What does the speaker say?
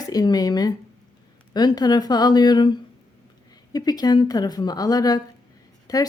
İlmeğimi ön tarafa alıyorum. İpi kendi tarafıma alarak ters.